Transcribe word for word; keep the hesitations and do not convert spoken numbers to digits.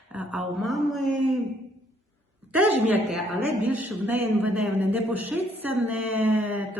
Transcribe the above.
А у мами теж м'яке, але більш в неї, в неї не пушиться, не.